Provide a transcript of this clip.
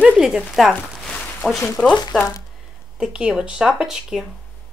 Выглядит так. Очень просто. Такие вот шапочки.